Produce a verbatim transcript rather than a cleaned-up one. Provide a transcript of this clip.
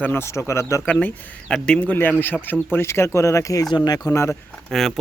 নষ্ট করার দরকার নেই। আর ডিমগুলি আমি সবসময় পরিষ্কার করে রাখি, এই জন্য এখন আর।